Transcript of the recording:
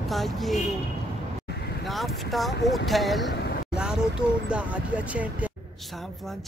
Tagliero, Nafta Hotel, la rotonda adiacente San Francesco.